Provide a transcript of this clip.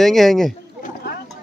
Henge, henge.